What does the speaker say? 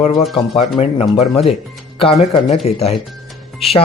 व कंपार्टमेंट नंबरमध्ये कामे करण्यात येत आहेत.